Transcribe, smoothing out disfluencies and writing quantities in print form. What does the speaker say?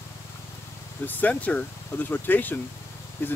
The center of this rotation is